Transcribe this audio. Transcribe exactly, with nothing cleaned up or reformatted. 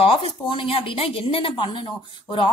Office போனீங்க அப்படின்னா என்னென்ன பண்ணணும், ஒரு.